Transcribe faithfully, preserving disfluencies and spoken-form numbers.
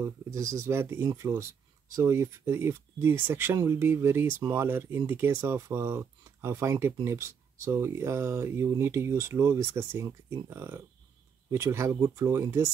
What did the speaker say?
This is where the ink flows. So if, if the section will be very smaller in the case of, uh, uh, fine tip nibs, so, uh, you need to use low viscous ink in, uh, which will have a good flow in this.